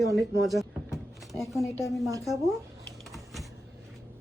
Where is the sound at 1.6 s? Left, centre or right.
Centre.